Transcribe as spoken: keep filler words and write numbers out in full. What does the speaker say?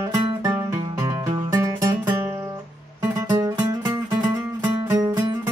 (no speech)